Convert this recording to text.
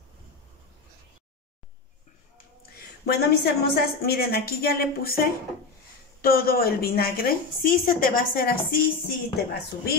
Bueno, mis hermosas, miren, aquí ya le puse todo el vinagre. Sí se te va a hacer así, sí te va a subir.